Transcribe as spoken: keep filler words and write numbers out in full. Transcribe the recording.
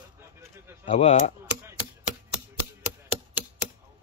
ئەوە.